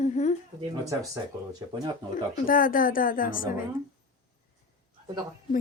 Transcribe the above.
Куди мені? Оце все, коротше, понятно? Отак, щоб. Да, все А ну, давай. видно. Куди?